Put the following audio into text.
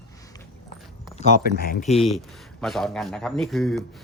ก็เป็นแผงที่มาสอนกันนะครับ นี่คือ